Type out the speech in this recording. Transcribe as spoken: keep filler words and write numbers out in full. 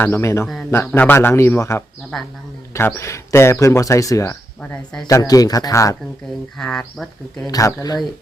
านเนาะแม่เนาะ แม่น หน้าหน้าบ้านหลังนี้บ่ครับ หน้าบ้านหลังนี้ ครับ แต่เพิ่นบ่ใส่เสื้อ บ่ได้ใส่ กางเกงขาดๆ ใส่กางเกงขาดเบิดกางเกง ครับ ก็เลย